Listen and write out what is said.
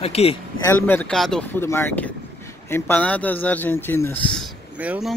Aqui, El Mercado Food Market. Empanadas argentinas. Eu não